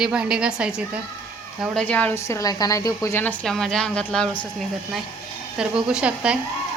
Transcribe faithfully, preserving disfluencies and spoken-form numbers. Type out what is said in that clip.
भांडे घासायचे तर एवढा जे आळूस शिरलाय का नाही, देवपूजा नसल्या माझ्या अंगातला आळूसच निघत नाही. तर बघू शकताय.